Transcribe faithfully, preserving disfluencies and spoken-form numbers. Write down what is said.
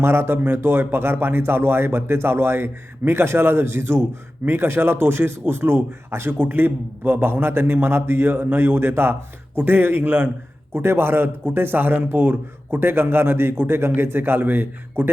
मला तर मिळतोय, पगार पाणी चालू आहे, भत्ते चालू आहे, मी कशाला झिजू, मी कशाला तोशीस उचलू, अशी कुठली ब भावना त्यांनी मनात य न येऊ देता कुठे इंग्लंड, कुठे भारत, कुठे सहारनपूर, कुठे गंगा नदी, कुठे गंगेचे कालवे, कुठे.